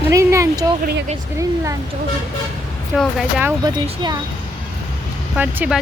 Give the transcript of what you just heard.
Greenland ચોકડી છે guys, Greenland ચોકડી. જો ગાઈસ, આવું બધું છે. આ પરછી બાજુ.